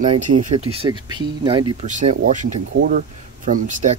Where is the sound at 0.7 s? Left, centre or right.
Centre.